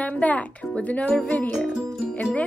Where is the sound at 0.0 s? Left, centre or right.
Left.